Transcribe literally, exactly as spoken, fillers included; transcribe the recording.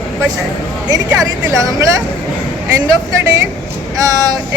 പക്ഷെ എനിക്കറിയത്തില്ല, നമ്മൾ end of the day.